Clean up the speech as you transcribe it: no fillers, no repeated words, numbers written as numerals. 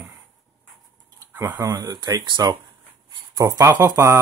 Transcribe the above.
How long it take? So for 545.